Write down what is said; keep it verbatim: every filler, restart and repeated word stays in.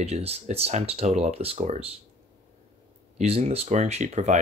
It's time to total up the scores. Using the scoring sheet provided.